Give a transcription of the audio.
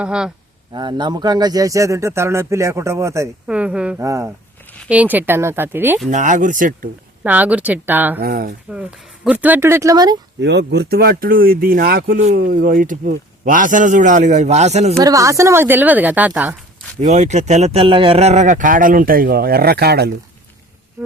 నమ్మకంగా చేసేది ఉంటే తలనొప్పి లేకుండా పోతది. ఏం చెట్టు అన్న తాత ఇది? నాగురు చెట్టు. నాగురు చెట్టా? గుర్తుపట్టుడు ఎట్లా మరి? ఇగో గుర్తుపట్టుడు, దీని ఆకులు ఇగో ఇటు వాసన చూడాలి. ఇగో ఈ వాసన మరి వాసన మాకు తెలియదు కదా తాత. ఇగో ఇట్లా తెల్ల తెల్లగా ఎర్రెర్రగా కాడలు ఉంటాయి. ఇగో ఎర్ర కాడలు.